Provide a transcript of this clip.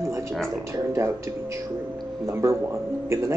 Legends that turned out to be true. Number 1. In the